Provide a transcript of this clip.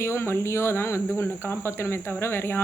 மல்லியோ தான் வந்து உன்னை காப்பாற்றணுமே தவிர வேறு.